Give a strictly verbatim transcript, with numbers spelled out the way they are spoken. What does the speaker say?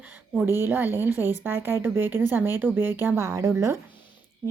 മുടിയിലോ അല്ലെങ്കിൽ ഫേസ് പാക്കായിട്ട് ഉപയോഗിക്കുന്ന സമയത്ത് ഉപയോഗിക്കാൻ പാടുള്ളൂ.